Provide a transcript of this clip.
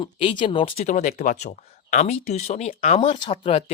এই যে নোটসটি তোমরা দেখতে পাচ্ছ, আমি টিউশনি আমার ছাত্র।